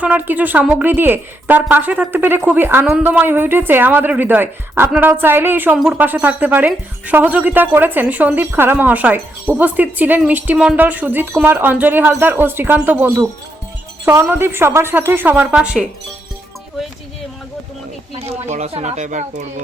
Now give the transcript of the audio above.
পড়াশোনার কিছু সামগ্রী দিয়ে তার পাশে থাকতে পেরে খুবই আনন্দময় হয়ে উঠেছে আমাদের হৃদয়। আপনারাও চাইলে এই শম্ভুর পাশে থাকতে পারেন। সহযোগিতা করেছেন সন্দীপ খাড়া মহাশয়। উপস্থিত ছিলেন মিষ্টি মণ্ডল, সুজিত কুমার, অঞ্জলি হালদার ও শ্রীকান্ত বন্ধু। স্বর্ণদ্বীপ সবার সাথে সবার পাশে। হয়েছি যে মাগো তোমাকে কি বলবো। পড়াশোনাটা এবার করবো।